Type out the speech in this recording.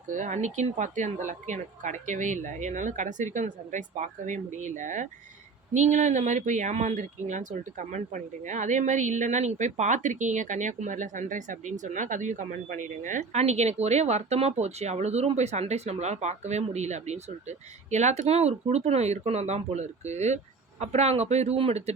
அன்றைக்கின்னு பார்த்து அந்த லக்கு எனக்கு கிடைக்கவே இல்லை. என்னால் கடைசி வரைக்கும் அந்த சன்ரைஸ் பார்க்கவே முடியல. நீங்களும் இந்த மாதிரி போய் ஏமாந்துருக்கீங்களான்னு சொல்லிட்டு கமெண்ட் பண்ணிவிடுங்க. அதே மாதிரி இல்லைன்னா நீங்கள் போய் பார்த்துருக்கீங்க கன்னியாகுமரியில் சன்ரைஸ் அப்படின்னு சொன்னால் அதையும் கமெண்ட் பண்ணிவிடுங்க. அன்றைக்கி எனக்கு ஒரே வருத்தமாக போச்சு, அவ்வளோ தூரம் போய் சன்ரைஸ் நம்மளால் பார்க்கவே முடியல அப்படின்னு சொல்லிட்டு. எல்லாத்துக்குமே ஒரு குடுப்பனம் இருக்கணும் தான் போல இருக்குது. அப்புறம் அங்கே போய் ரூம் எடுத்துட்டு.